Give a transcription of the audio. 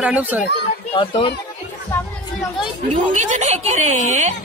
अनूप सोरेन। और तोर? लुंगी जो नहीं के रे।